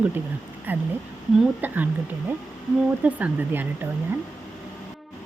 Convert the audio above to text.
കുട്ടികളും. അതിൽ മൂത്ത ആൺകുട്ടിയുടെ മൂത്ത സന്തതിയാണ് കേട്ടോ ഞാൻ.